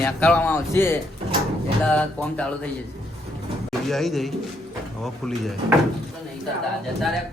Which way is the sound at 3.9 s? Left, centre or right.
Centre.